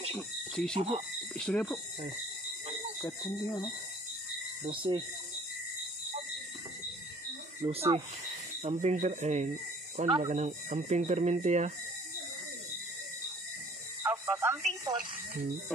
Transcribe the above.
Sige, sige bro. Istorya bro. Kahit kunti ano. Lucy. Lucy. Amping kuan ba kanang amping permente ah. Oh, pag amping po.